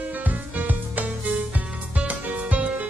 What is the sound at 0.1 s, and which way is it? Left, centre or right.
Music, right.